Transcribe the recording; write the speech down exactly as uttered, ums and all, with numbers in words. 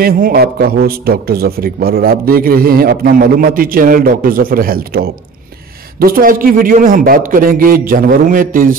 मैं हूं आपका होस्ट डॉक्टर ज़फ़र इकबाल और आप देख रहे हैं अपना मालूमाती channel doctor Zafar health talk. दोस्तों, आज की वीडियो में हम बात करेंगे जानवरों में तेज़ी।